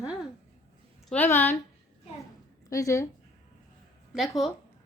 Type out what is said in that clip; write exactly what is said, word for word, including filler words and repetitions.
হ্যাঁ সুলাইমান, এই যে দেখো।